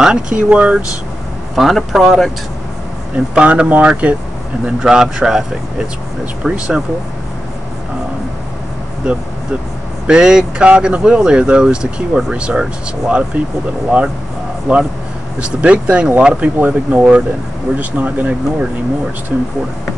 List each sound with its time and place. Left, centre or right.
0.0 s speech: centre
1.5 s speech: centre
3.3 s speech: right
9.0 s speech: centre
16.5 s speech: right